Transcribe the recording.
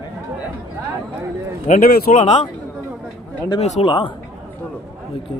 ரெண்டுமே சூளாண்ணா? ரெண்டுமே சூளா? ஓகே.